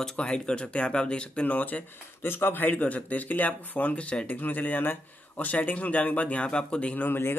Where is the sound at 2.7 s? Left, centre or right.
Left.